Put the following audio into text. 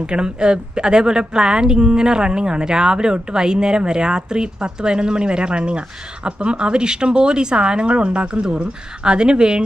അതേപോലെ പ്ലാന്റ് ഇങ്ങനെ റണ്ണിങ് ആണ്, രാവിലെ തൊട്ട് വൈകുന്നേരം വരെ, രാത്രി 10-11 മണി വരെ റണ്ണിങ്ങാണ്. അപ്പം അവരിഷ്ടം പോലെ ഈ സാധനങ്ങൾ ഉണ്ടാക്കും തോറും അതിന് വേണ്ടി.